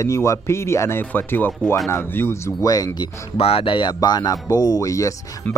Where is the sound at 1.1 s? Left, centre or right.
Left.